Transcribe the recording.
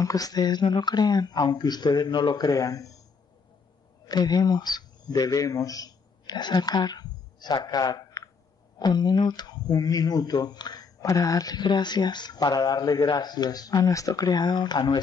Aunque ustedes no lo crean, Aunque ustedes no lo crean, debemos de sacar un minuto para darle gracias a nuestro Creador.